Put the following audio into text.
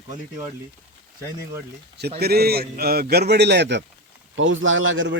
Quality वाढली, shining वाढली. शेतकरी गडबडीला येतात, पाऊस लागला गडबड.